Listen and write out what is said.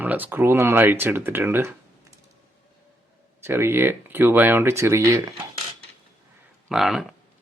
നമ്മളെ സ്ക്രൂ നമ്മൾ അഴിച്ചെടുത്തിട്ടുണ്ട്. ചെറിയ ക്യൂബായതുകൊണ്ട് ചെറിയ ഇതാണ്.